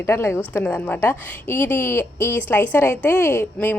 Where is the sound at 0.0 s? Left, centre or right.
Left.